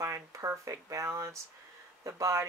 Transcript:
Find perfect balance. The body.